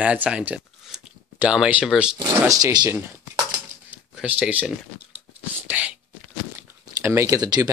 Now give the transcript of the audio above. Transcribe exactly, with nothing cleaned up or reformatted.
Mad Scientist. Dalmatian versus Crustacean. Crustacean. Stay. I may get the two.